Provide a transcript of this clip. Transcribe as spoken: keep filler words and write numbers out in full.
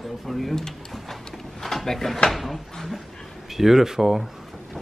For you. Back up. Beautiful.